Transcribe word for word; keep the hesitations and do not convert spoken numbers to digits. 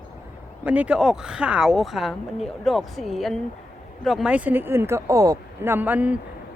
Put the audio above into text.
มันนี่ก็ออกขาวค่ะ มันนี่ดอกสีอัน ดอกไม้ชนิดอื่นก็ออกนำอัน